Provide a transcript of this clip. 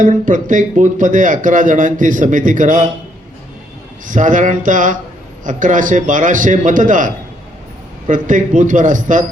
प्रत्येक बूथमध्ये 11 जणांची समिती करा. साधारणतः 1100-1200 मतदार प्रत्येक बूथवर असतात.